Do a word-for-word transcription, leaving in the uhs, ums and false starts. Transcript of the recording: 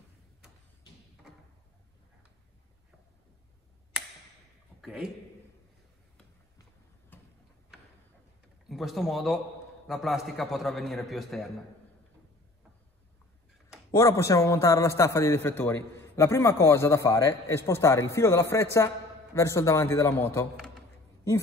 Ok. In questo modo la plastica potrà venire più esterna. Ora possiamo montare la staffa dei riflettori. La prima cosa da fare è spostare il filo della freccia verso il davanti della moto.